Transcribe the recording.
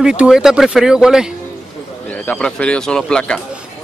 ¿Tu beta preferido cuál es? Mi beta preferido son los placas.